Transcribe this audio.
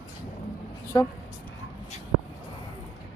Все.